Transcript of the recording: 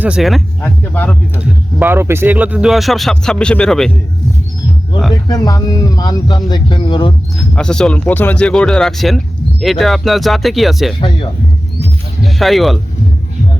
আছে এখানে? আজকে 12 পিস আছে। 12 পিস। এগুলোতে 2026-এ বের হবে। গরু দেখবেন, মান মান টান দেখবেন গরুর। আচ্ছা চলুন, প্রথমে যে গরুটা রাখছেন এটা আপনার জাতে কি আছে? শাহিওয়াল। শাহিওয়াল। আর